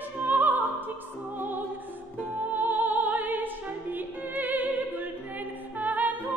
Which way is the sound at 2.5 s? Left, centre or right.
Right.